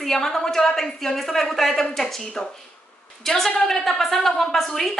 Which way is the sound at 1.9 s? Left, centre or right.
Centre.